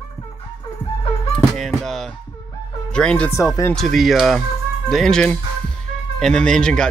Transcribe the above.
And drained itself into the engine, and then the engine got